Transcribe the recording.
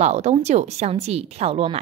老东舅相继跳落马。